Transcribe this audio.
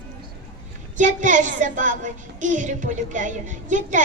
Я теж забави, ігри полюбляю. Я теж.